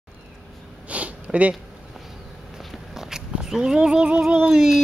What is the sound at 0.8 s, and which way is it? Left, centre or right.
Sniff, right.